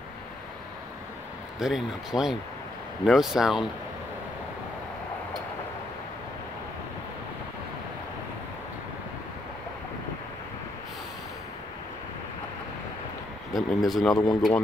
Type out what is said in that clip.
That ain't a plane. No sound. That means there's another one going.